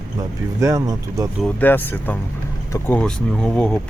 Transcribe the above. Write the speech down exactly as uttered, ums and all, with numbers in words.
Да, південна, туди до Одеси, там такого снігового.